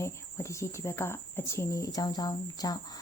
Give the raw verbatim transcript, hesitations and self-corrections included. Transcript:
ဝတီကြီးဒီဘက်ကအခြေအနေအကြောင်းကြောင်းကြောင့်။